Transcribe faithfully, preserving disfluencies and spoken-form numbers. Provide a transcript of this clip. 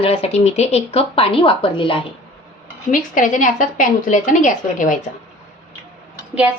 तांदळासाठी मी ते एक कप पाणी वापरलेलं आहे. मिक्स करायचं आणि असाच पॅन उचलायचा आणि गॅसवर ठेवायचा. गॅस.